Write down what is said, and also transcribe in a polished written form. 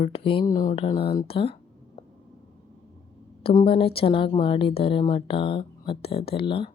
ಹೊರಟ್ವಿ ನೋಡೋಣ ಅಂತ. ತುಂಬಾ ಚೆನ್ನಾಗಿ ಮಾಡಿದ್ದಾರೆ ಮಠ ಮತ್ತು ಅದೆಲ್ಲ.